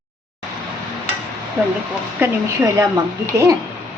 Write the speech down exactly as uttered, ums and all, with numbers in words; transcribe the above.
చూడండి, ఒక్క నిమిషం ఇలా మగ్గితే.